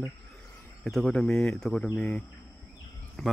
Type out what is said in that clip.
එතකොට මේ.